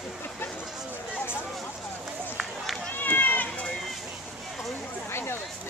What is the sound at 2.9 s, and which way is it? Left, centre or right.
Run, left.